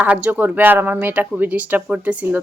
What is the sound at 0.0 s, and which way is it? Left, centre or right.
Speech, right.